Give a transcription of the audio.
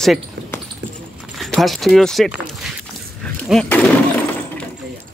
Sit. First you sit.